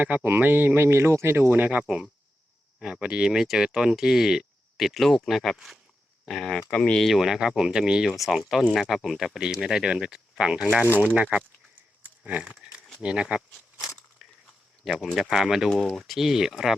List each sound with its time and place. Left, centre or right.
0.0 s speech: right
1.8 s speech: centre
6.7 s speech: centre
7.0 s speech: centre
14.2 s a sound: centre
14.8 s speech: centre